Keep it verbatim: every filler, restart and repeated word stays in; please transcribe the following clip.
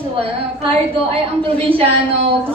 Cardo, ay ang Probinsyano.